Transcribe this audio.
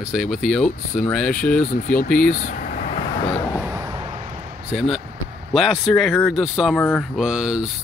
I say with the oats and radishes and field peas. But say I'm not. Last theory I heard this summer was